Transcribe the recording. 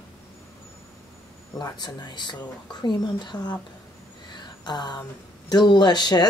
Lots of nice little cream on top. Delicious.